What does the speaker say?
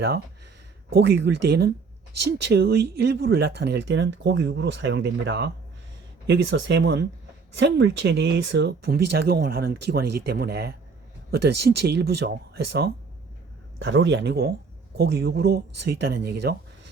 고기육일 때에는 신체의 일부를 나타낼 때는 고기육으로 사용됩니다. 여기서 샘은 생물체 내에서 분비작용을 하는 기관이기 때문에 어떤 신체 일부죠. 해서 다롤이 아니고 고기육으로 서 있다는 얘기죠.